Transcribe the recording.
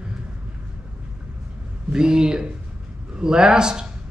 The last